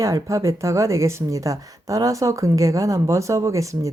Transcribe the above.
알파, 베타가 되겠습니다. 따라서 근개관 한번 써보겠습니다.